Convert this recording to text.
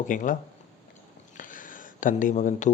ஓகேங்களா? தந்தை மகன் து.